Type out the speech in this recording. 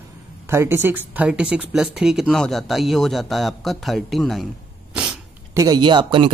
36, 36 plus 3 कितना हो जाता है, ये हो जाता है आपका 39, ठीक है। ये आपका निकल।